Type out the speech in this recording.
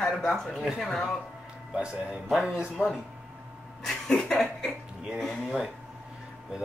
Had a bouncer kick him out. But I said, hey, money is money. You get it anyway. But.